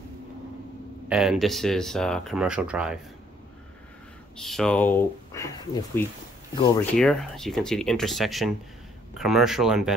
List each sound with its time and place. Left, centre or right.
1.0 s speech: centre
4.4 s speech: centre
7.0 s speech: centre